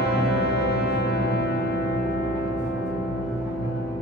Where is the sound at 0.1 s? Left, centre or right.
Left.